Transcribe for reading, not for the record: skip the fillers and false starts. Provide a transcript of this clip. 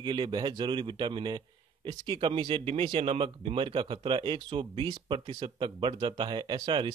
के लिए बेहद जरूरी विटामिन है। इसकी कमी से डिमेंशिया नामक बीमारी का खतरा 120% तक बढ़ जाता है, ऐसा।